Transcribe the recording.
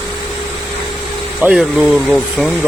Hayırlı uğurlu olsun.